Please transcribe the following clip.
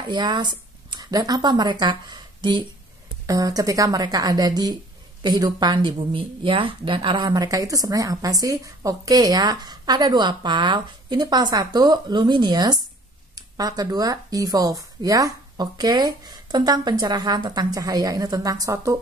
Ya, dan apa mereka di ketika mereka ada di kehidupan di bumi ya, dan arahan mereka itu sebenarnya apa sih? Oke ya, ada dua pal. Ini pal satu Luminous, pal kedua Evolve ya. Oke, tentang pencerahan, tentang cahaya, ini tentang suatu